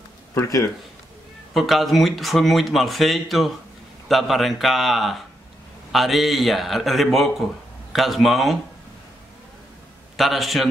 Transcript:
Por quê? Por causa foi muito mal feito, dá para arrancar areia, reboco com as mãos, tá rachando.